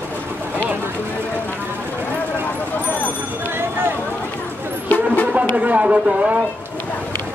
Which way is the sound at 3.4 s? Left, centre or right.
Right.